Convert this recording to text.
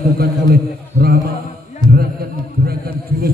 Dilakukan oleh Rama, gerakan-gerakan jurus.